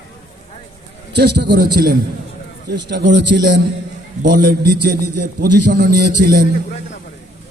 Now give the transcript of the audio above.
চেষ্টা করেছিলেন, বলের নিচে নিজের পজিশনও নিয়েছিলেন।